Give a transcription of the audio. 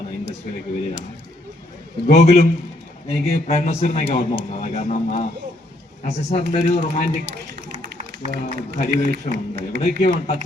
ഇൻഡസ്ട്രിയിലേക്ക് വരികയാണ്. ഗോകുലും എനിക്ക് പ്രേം നസീറിനൊക്കെ ഓർമ്മ വന്നത്. കാരണം ആ നസീർ സാറിന്റെ ഒരു റൊമാൻറ്റിക് പരിവേഷമുണ്ട്, എവിടേക്കോ ടച്ച്.